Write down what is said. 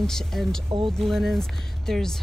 And old linens. There's